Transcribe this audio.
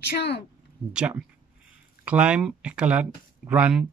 Jump. Jump. Climb, escalar. Run,